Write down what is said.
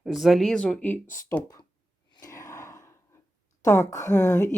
Залізо і стоп. Так,